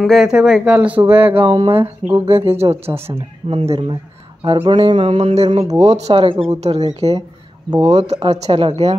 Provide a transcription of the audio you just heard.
हम गए थे भाई कल सुबह गांव में गुग्गे की जोत चासण मंदिर में, और बनी में मंदिर में बहुत सारे कबूतर देखे, बहुत अच्छा लग्या।